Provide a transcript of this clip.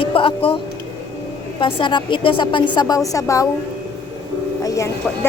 Po ako. Pasarap ito sa pansabaw-sabaw. Ayan po.